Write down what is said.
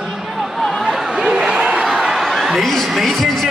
每一天见。